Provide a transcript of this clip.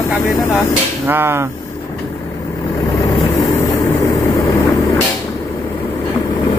Cabin đó hả? À.